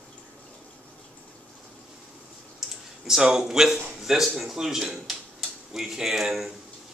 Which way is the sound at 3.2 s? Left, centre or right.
Centre.